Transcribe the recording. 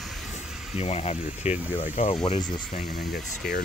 You want to have your kid be like, oh, what is this thing? And then get scared.